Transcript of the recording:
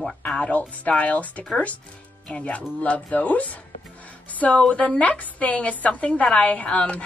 More adult style stickers. And yeah, love those. So the next thing is something that I